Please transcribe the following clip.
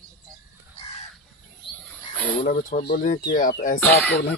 वो लोग थोड़ा बोले कि आप ऐसा आप लोग नहीं।